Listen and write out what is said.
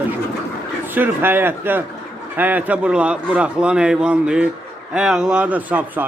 Sırf həyətə buraxılan heyvandır. Ayaqları da sap-sağ.